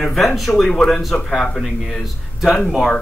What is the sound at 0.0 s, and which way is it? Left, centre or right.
Speech, centre.